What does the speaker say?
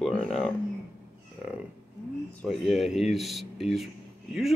Blurring out. But yeah, he's usually.